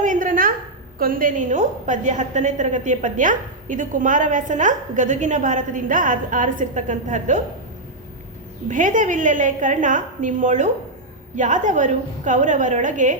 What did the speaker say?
ಕೌರವೇಂದ್ರನ ಕೊಂದೆ ನೀನು ಪದ್ಯ 10ನೇ ತರಗತಿಯ ಪದ್ಯ. ಇದು ಕುಮಾರವ್ಯಾಸನ ಗದುಗಿನ ಭಾರತದಿಂದ ಆರಿಸಿರ್ತಕ್ಕಂತಹದ್ದು. ಭೇದವಿಲ್ಲೆಲೆ ಕರ್ಣ ನಿಮ್ಮೊಳು, ಯಾದವರು ಕೌರವರೊಳಗೆ.